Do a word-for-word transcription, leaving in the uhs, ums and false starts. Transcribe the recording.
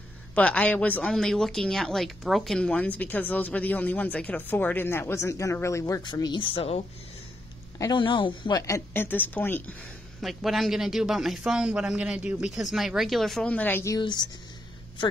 But I was only looking at like broken ones because those were the only ones I could afford, and that wasn't gonna really work for me. So I don't know what at, at this point, like what I'm gonna do about my phone, what I'm gonna do, because my regular phone that I use for